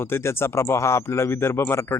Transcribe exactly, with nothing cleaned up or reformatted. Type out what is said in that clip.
होतोय. त्याचा प्रभाव हा आपल्याला विदर्भ, मराठवाडा.